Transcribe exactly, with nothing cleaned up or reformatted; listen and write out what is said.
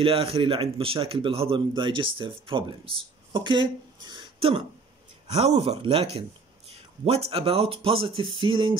إلى اخره، لعند مشاكل بالهضم، digestive problems. Okay، تمام. However، لكن، what about positive feelings؟